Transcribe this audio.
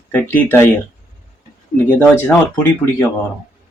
கட்டி தயிர். இன்றைக்கி இதை வச்சு தான் ஒரு புடி பிடிக்க போகிறோம்.